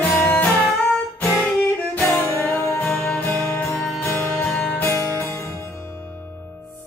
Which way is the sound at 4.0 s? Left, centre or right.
Left.